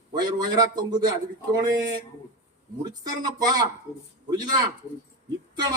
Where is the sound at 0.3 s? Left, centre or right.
Centre.